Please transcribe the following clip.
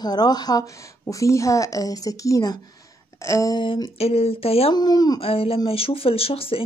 راحة وفيها سكينة. التيمم لما يشوف الشخص.